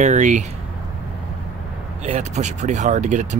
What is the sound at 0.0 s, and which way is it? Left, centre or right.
Speech, right.